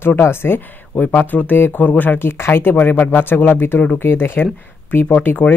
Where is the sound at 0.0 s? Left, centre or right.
Left.